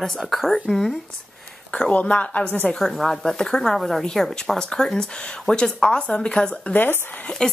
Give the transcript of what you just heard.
Us a curtains. Well, not, I was going to say curtain rod, but the curtain rod was already here, but she bought us curtains, which is awesome because this is